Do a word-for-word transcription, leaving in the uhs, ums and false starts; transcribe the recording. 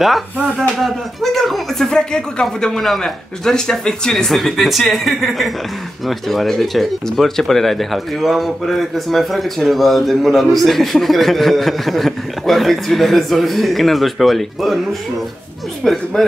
Da? Da, da, da, da. Uite-l cum se freacă el cu capul de mâna mea. Își dorește afecțiune, Sebi, de ce? Nu știu, oare de ce? Zbor, ce părere ai de Hulk? Eu am o părere că se mai freacă cineva de mâna lui Sebi și nu cred că cu afecțiune rezolvi. Când îl duci pe Oli? Bă, nu știu. Sper cât mai